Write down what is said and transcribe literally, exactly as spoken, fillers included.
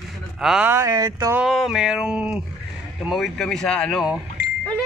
Ah, eto, merong tumawid kami sa ano.